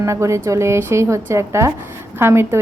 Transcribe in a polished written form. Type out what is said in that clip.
রান্নাঘরে চলে এসেই হচ্ছে একটা খামির।